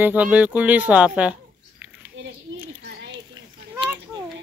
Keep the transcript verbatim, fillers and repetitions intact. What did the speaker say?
देखो बिल्कुल ही साफ है।